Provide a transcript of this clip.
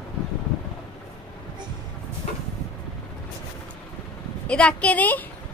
ఇది అక్కేది.